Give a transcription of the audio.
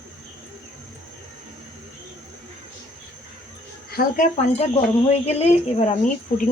হালকা পানিটা গরম হয়ে গেলে এবার আমি ফুটিং।